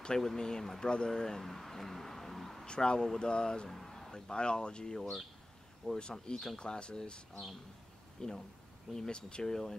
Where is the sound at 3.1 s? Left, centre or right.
Left.